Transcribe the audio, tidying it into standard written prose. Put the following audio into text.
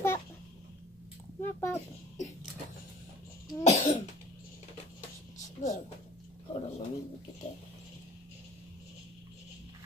Look, hold on, let me look at that.